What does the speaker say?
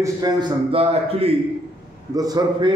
Tension, actually the surface.